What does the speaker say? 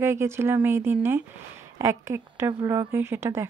গেছিলাম এই দিনে, এক একটা ব্লগে সেটা দেখা।